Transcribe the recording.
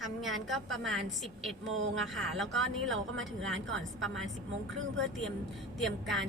ทำงานก็ประมาณ 11 โมงอะค่ะ แล้วก็นี่เราก็มาถึงร้านก่อนประมาณ 10 โมงครึ่งเพื่อเตรียมการ